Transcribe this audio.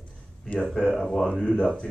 Puis après avoir lu l'article